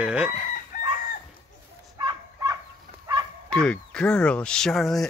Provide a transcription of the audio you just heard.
Good girl, Charlotte.